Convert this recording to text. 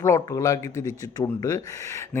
പ്ലോട്ടുകളാക്കി തിരിച്ചിട്ടുണ്ട്.